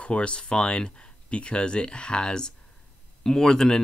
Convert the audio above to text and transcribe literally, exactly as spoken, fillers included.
Course fine because it has more than